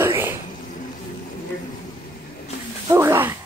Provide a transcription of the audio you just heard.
Oh God.